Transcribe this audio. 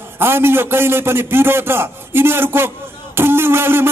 हामी यो कहिले पनि विरोध र यिनीहरूको खिल्ली उडाउने।